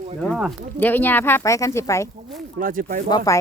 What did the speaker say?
เด้อ เดี๋ยวอีญาพาไปคันสิไป เราจะไป บ่ไป